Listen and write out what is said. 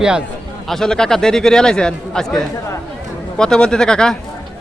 পেঁয়াজ আসলে কাকা দেরি করে এলাইছেন আজকে। কত বলতেছে কাকা?